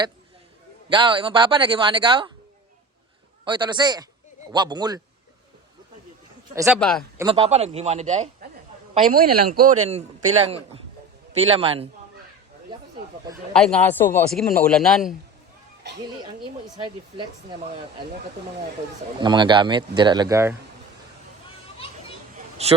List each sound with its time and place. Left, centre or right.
0.9 s a man's voice: centre
3.4 s a man's voice: centre
6.5 s a man's voice: centre
6.7 s a man's voice: centre
7.2 s a man's voice: centre
13.5 s a man's voice: centre
16.7 s a man's voice: centre
19.2 s a man's voice: centre
22.6 s speech: centre